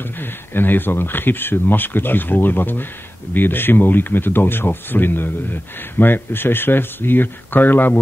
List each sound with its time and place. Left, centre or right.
0.2 s speech: left